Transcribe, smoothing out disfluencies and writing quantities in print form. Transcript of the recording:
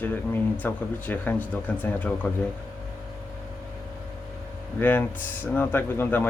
Mi całkowicie chęć do kręcenia czegokolwiek. Więc no tak wygląda moja.